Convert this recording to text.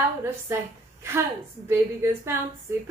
Out of sight, 'cause baby goes bouncy.